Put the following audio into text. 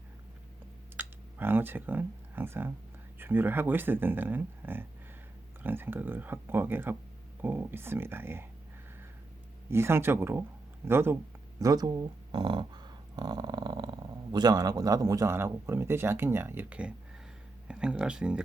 방어책은 항상 준비를 하고 있어야 된다는 그런 생각을 확고하게 갖고 있습니다. 예. 이상적으로 너도 무장 안 하고 나도 무장 안 하고 그러면 되지 않겠냐 이렇게 생각할 수 있는데.